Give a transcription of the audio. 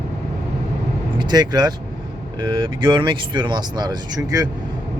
Bir tekrar bir görmek istiyorum aslında aracı. Çünkü